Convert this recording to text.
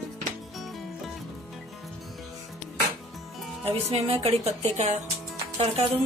अब इसमें मैं कड़ी पत्ते का तड़का दूंगी।